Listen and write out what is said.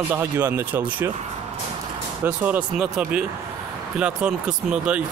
Daha güvenli çalışıyor. Ve sonrasında tabi platform kısmını da ilk